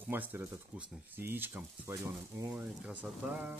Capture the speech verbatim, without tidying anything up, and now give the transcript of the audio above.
Мастер этот вкусный, с яичком, с вареным. Ой, красота.